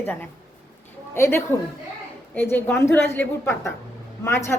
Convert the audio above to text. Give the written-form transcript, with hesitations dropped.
জানে। এই দেখুন, এই যে গন্ধরাজ লেবুর পাতা মাছ।